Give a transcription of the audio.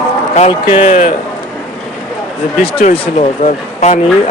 কালকে যে বৃষ্টি হয়েছিল, পানি।